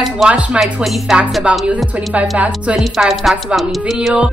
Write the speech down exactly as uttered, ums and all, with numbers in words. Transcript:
Watch my twenty facts about me. Was it twenty-five facts? twenty-five facts about me video.